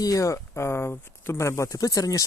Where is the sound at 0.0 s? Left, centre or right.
Left.